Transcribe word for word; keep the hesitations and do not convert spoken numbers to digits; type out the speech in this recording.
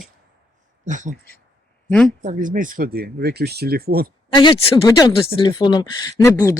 М? Та візьми, сходи, виключ телефон. А я це, понятно, з телефоном не буду.